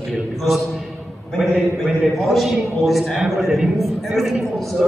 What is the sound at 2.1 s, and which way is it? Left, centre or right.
A man's voice, centre.